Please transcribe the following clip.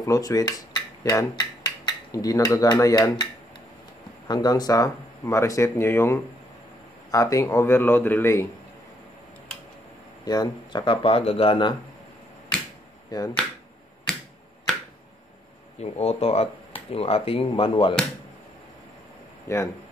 Float switch. Yan. Hindi nagagana yan hanggang sa ma-reset nyo yung ating overload relay. Yan. Tsaka pa gagana. Yan. Yung auto at yung ating manual. Yan.